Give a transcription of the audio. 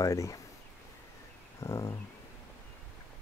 Variety.